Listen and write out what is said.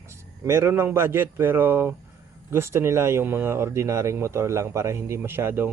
Meron ng budget pero gusto nila yung mga ordinaryong motor lang para hindi masyadong